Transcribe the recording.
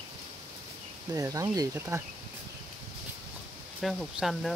Đây là rắn gì đó ta? Rắn lục xanh đó.